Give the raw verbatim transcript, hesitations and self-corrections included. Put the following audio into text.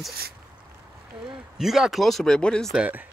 You got closer, babe. What is that?